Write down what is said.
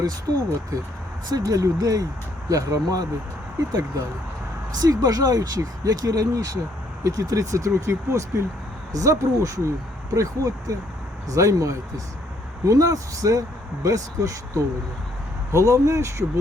Використовувати це для людей, для громади і так далі. Всіх бажаючих, як і раніше, як і 30 років поспіль, запрошую, приходьте, займайтесь. У нас все безкоштовно. Головне, щоб